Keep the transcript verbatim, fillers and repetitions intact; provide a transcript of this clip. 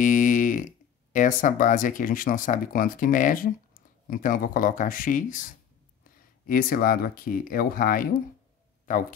E essa base aqui a gente não sabe quanto que mede, então eu vou colocar x. Esse lado aqui é o raio, tá ok?